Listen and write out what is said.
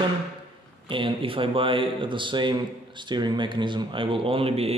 And if I buy the same steering mechanism, I will only be